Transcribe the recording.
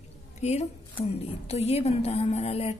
फिर कुंडी। तो ये बनता है हमारा लेटर।